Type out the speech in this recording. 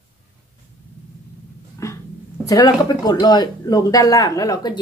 เสร็จแล้วเราก็ไปกดรอยลงด้านล่างแล้วเราก็